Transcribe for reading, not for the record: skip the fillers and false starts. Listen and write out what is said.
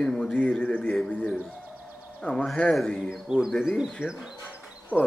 Mudiri de diyebiliriz. Ama hâzihi bu dediği için.